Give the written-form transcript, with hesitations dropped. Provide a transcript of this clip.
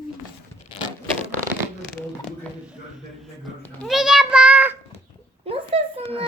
Yolculuk edip gözlerinde görsem. Merhaba. Nasılsınız?